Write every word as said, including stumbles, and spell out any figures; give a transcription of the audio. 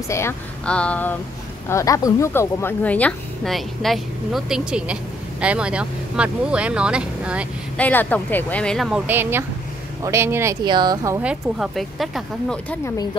Sẽ uh, uh, đáp ứng nhu cầu của mọi người nhá. Này, đây, nút tinh chỉnh này. Đấy, mọi người thấy không? Mặt mũi của em nó này. Đấy, đây là tổng thể của em ấy là màu đen nhá. Màu đen như này thì uh, hầu hết phù hợp với tất cả các nội thất nhà mình rồi.